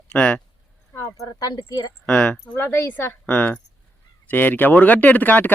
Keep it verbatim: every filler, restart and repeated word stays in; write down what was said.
ஆ. அப்புறம் தண்டு கீரை. ஆ. அவ்வளோதான் ஈசா. ஆ, சரிக்கா, ஒரு கட்டு எடுத்து காட்டுக்கா.